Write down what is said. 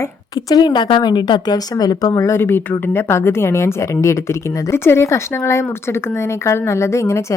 കിച്ചടി ഉണ്ടാക്കാൻ വേണ്ടിയിട്ട് അത്യാവശ്യം വലുപ്പമുള്ള ഒരു ബീട്രൂട്ടിന്റെ പകുതിയാണ് ഞാൻ ചിരണ്ടി എടുത്തിരിക്കുന്നത്. ചെറിയ കഷ്ണങ്ങളായി മുറിച്ചെടുക്കുന്നതിനേക്കാൾ നല്ലത് ഇങ്ങനെ